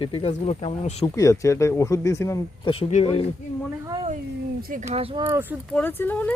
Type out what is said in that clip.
পেঁপে গাছগুলো কেমন যেন শুকিয়ে যাচ্ছে। এটা ওষুধ দিয়েছিলাম, তা শুকিয়ে মনে হয় ওই সেই ঘাস মারার ওষুধ পড়েছিল মনে।